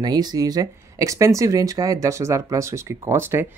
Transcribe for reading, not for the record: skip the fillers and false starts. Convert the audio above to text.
नई सीरीज़ है, expensive range का है, 10,000 प्लस इसकी कॉस्ट है।